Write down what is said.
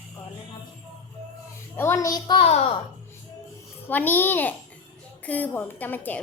ก่อนนะครับ แล้ววันนี้เนี่ย คือผมจะมาแจก